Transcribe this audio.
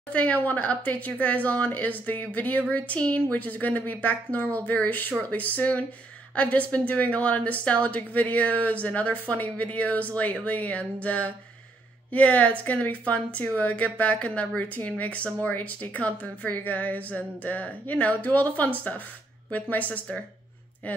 The thing I want to update you guys on is the video routine, which is going to be back to normal very shortly soon. I've just been doing a lot of nostalgic videos and other funny videos lately, and yeah, it's gonna be fun to get back in that routine, make some more HD content for you guys, and, you know, do all the fun stuff with my sister.